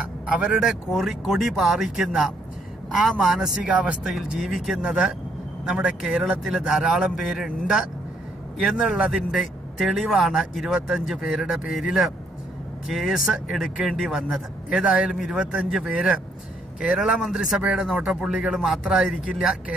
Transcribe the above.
അവരുടെ കൊടി പാറിക്കുന്ന ആ മാനസികാവസ്ഥയിൽ ജീവിക്കുന്നത് നമ്മുടെ കേരളത്തിൽ ധാരാളം പേരുണ്ട് എന്നുള്ളതിൻ്റെ തെളിവാണ് 25 പേരുടെ പേരിൽ കേസ് എടുക്കേണ്ടി വന്നത്. ഏതായാലും 25 പേര് കേരള മന്ത്രിസഭയുടെ നോട്ടപ്പുള്ളികൾ മാത്രമായിരിക്കില്ല.